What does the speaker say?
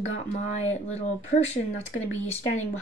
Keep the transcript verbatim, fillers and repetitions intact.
Got my little person that's gonna be standing behind.